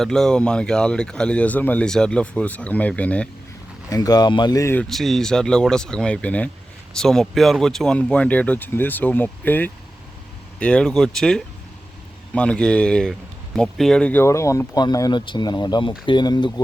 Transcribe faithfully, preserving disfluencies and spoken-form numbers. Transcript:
షెడ్లో మనకి ఆల్రెడీ ఖాళీ చేస్తారు. మళ్ళీ ఈ షెడ్లో ఫుల్ సగం అయిపోయినాయి. ఇంకా మళ్ళీ వచ్చి ఈ షెడ్లో కూడా సగం అయిపోయినాయి. సో ముప్పై ఆరుకు వచ్చి one point eight వచ్చింది. సో ముప్పై ఏడుకు వచ్చి మనకి ముప్పై ఏడుకి కూడా one point nine వచ్చింది అనమాట. ముప్పై ఎనిమిదికి.